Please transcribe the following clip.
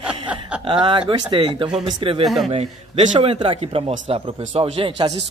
Ah, gostei. Então vou me inscrever também. Deixa eu entrar aqui para mostrar para o pessoal. Gente, as